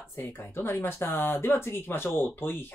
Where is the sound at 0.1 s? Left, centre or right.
Left.